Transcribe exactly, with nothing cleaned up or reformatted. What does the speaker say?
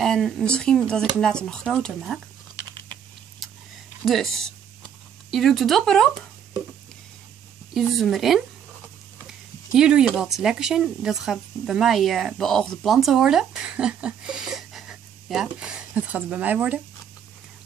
En misschien dat ik hem later nog groter maak. Dus, je doet de dop erop. Je doet hem erin. Hier doe je wat lekkers in. Dat gaat bij mij uh, beoogde planten worden. Ja, dat gaat het bij mij worden.